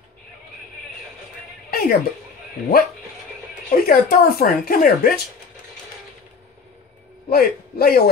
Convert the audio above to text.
I ain't got... What? Oh, you got a third friend. Come here, bitch. Lay your